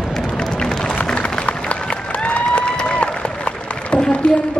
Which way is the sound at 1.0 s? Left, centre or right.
Left.